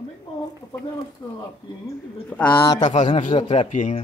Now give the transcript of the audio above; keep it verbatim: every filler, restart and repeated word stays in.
Bem bom, tá fazendo a fisioterapia ainda. Ah, tá fazendo a fisioterapia ainda.